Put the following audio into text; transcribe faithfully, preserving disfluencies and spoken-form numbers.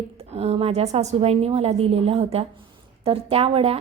माझ्या सासूबाईंनी मला दिलेल्या होत्या. तर त्या वड्या.